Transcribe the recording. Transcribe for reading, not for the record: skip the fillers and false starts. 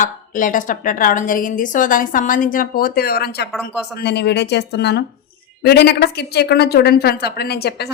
Latest update రావడం జరిగింది. So దానికి సంబంధించిన పూర్తి వివరం చెప్పడం కోసం నేను ఈ వీడియో చేస్తున్నాను. వీడియోని ఎక్కడ స్కిప్ చేయకుండా చూడండి ఫ్రెండ్స్, అప్పుడే నేను చెప్పే.